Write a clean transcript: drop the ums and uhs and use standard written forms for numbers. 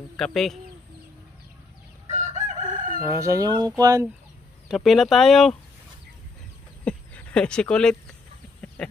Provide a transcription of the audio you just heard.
Kape. Saan yung kwan? Kape na tayo. Si Kulit.